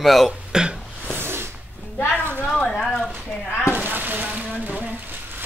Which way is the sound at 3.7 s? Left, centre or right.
Right.